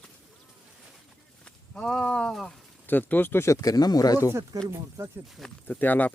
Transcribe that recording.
हा. तर तोच तो शेतकरी ना मोरा आहे तो? तोच शेतकरी, मोरचा शेतकरी. तर त्याला.